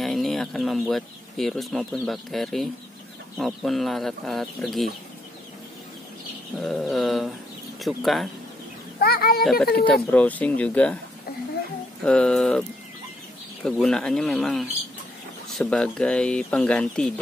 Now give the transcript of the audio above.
Ini akan membuat virus maupun bakteri maupun lalat-lalat pergi. Cuka dapat kita browsing juga. Kegunaannya memang sebagai pengganti.